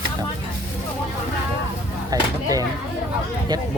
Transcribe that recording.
ครับ ไข่มดแดง เห็ดบ